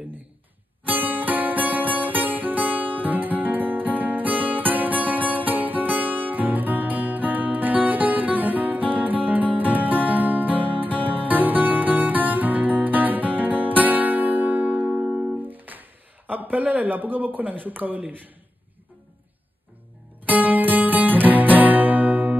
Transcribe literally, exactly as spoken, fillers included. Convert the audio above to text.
Akuphelele lapho, kuyobe khona ngisho uqhawe elisha.